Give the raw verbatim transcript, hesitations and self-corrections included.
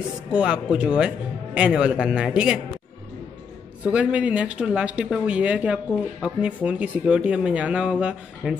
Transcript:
इसको आपको जो है एनेबल करना है, ठीक है। सो गाइस मेरी नेक्स्ट और लास्ट टिप है वो ये है कि आपको अपने फ़ोन की सिक्योरिटी में जाना होगा एंड।